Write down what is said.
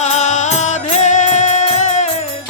Radhe.